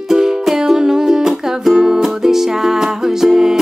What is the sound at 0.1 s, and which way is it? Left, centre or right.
Music, centre.